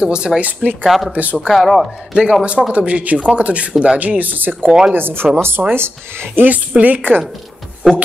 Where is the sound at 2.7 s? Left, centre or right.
Right.